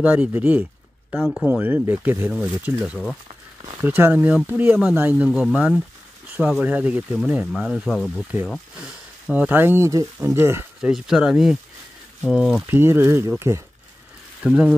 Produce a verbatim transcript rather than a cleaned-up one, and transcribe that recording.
다리들이 땅콩을 맺게 되는 거죠. 찔러서. 그렇지 않으면 뿌리에만 나 있는 것만 수확을 해야 되기 때문에 많은 수확을 못해요. 어, 다행히 이제, 이제 저희 집사람이 어, 비닐을 이렇게 듬성.